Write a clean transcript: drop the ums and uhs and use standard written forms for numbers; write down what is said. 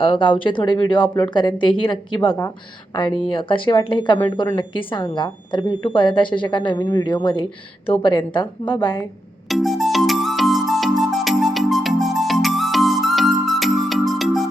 गावचे थोडे video upload करेन, तेही नक्की बघा आणि कसे वाटले हे कमेंट करून नक्की सांगा. तर भेटू परत अशाच एका नवीन व्हिडिओमध्ये, तोपर्यंत बाय बाय.